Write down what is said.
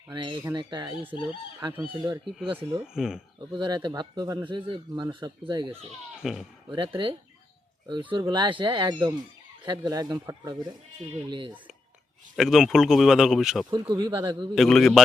মানে এখানে একটা ই ছিল, ফাংশন ছিল আর কি, পূজা ছিল। ওই পূজার রাতে ভাবতো মানুষে যে মানুষ সব পূজায় গেছে। ওই রাত্রে ওই চোরগুলা আসে একদম ক্ষেতগুলো একদম ফটফটা করে চুরি করে নিয়ে গেছে। একদম ফুলকপি বাঁধাকপি সব। ফুলকপি বাঁধাকপি। এগুলো কি?